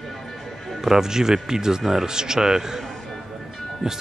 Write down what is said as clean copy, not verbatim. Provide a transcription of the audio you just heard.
Prawdziwy Pilsner z Czech.